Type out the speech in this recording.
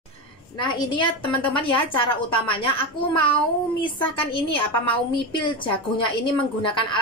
Nah ini ya teman-teman ya cara utamanya, aku mau misahkan ini, apa mau mipil jagungnya ini menggunakan